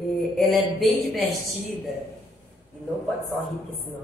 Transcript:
Ela é bem divertida e não pode só rir, porque senão.